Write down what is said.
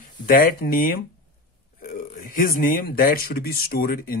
That name, his name, that should be stored in.